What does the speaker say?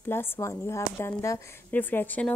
plus 1. You have done the refraction of.